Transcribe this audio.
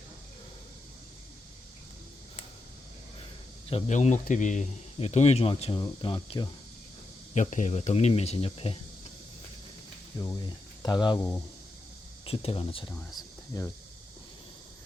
자, 명목TV 동일중앙초등학교 옆에 그 덕림맨션 옆에 요게 다가구 주택 하나 촬영하였습니다.